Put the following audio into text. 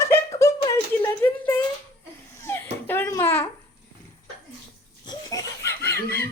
খুব ভালো ছিল। এবার মা।